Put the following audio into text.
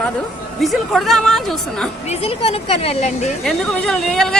కాదు, విజిల్ కొడదామా అని చూస్తున్నా. విజిల్ కొనుక్కొని వెళ్ళండి. ఎందుకు విజిల్ రియల్ గా?